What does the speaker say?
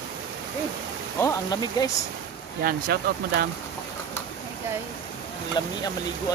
Okay. Oh, ang lamig, guys. Yan, shout out, madam. Hi guys. Ang lami ang maligo.